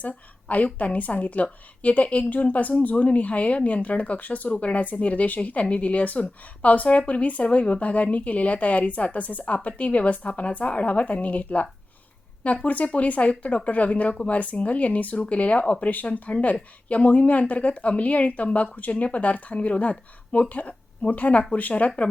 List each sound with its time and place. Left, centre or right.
0.0 s speech: left